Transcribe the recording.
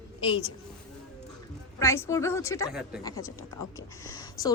এই যে প্রাইস পড়বে হচ্ছে এটা 1000 টাকা। 1000 টাকা। ওকে, সো।